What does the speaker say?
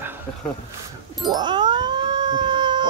Wow.